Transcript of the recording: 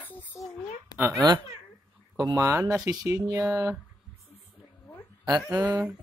Sisinya. Kemana sisinya?